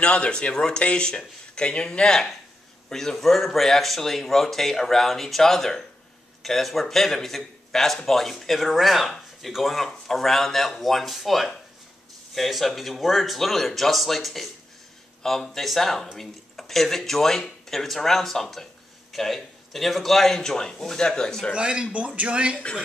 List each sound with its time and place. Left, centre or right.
0.0 s speech: centre
21.5 s speech: centre